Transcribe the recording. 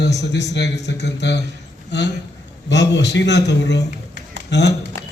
ಸದಸ್ಯರಾಗಿರ್ತಕ್ಕಂಥ ಬಾಬು ಶ್ರೀನಾಥ್ ಅವರು.